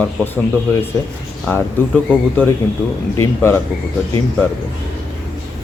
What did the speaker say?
পছন্দ হয়েছে। আর দুটো কবুতরে কিন্তু ডিম পাড়া কবুতর, ডিম পারবে।